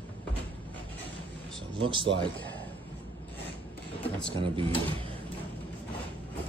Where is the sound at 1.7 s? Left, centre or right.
Right.